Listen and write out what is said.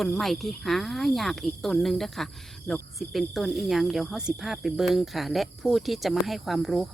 ต้นไม้ที่หายากอีกต้นหนึ่งเด้อค่ะแล้วสิเป็นต้นอีหยังเดี๋ยวเฮาสิพาไปเบิงค่ะ และผู้ที่จะมาให้ความรู้